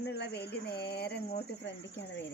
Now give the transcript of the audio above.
വെയിൽ നേരെ ഇങ്ങോട്ട് ഫ്രണ്ടിക്കാണ് വരിക.